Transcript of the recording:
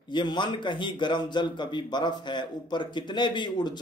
ये मन कहीं गरम जल कभी बर्फ है, ऊपर कितने भी उड़।